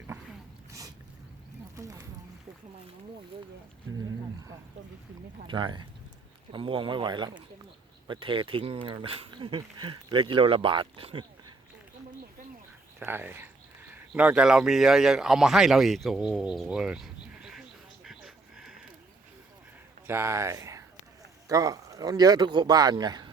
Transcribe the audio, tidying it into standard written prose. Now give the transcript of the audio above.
เราก็อยากลองปลูกทำไมมะม่วงเยอะแยะกินไม่ทันสองต้นที่กินไม่ทัน ใช่มะม่วงไม่ไหวแล้ว เหมือนกันหมด ไปเททิ้ง เล็กกิโลละบาท ก็เหมือนกันหมด ใช่ นอกจากเรามีแล้วยังเอามาให้เราอีก โอ้โห ใช่ ก็มันเยอะทุกบ้านไง